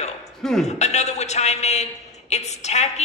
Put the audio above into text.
Another would chime in, it's tacky.